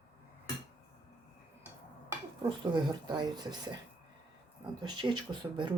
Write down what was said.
Просто вигортаю це все на дощечку, соберу.